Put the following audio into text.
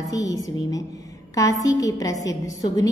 ईस्वी में काशी के प्रसिद्ध सुगनी।